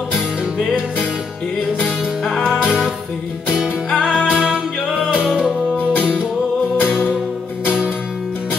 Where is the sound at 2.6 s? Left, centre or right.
Centre.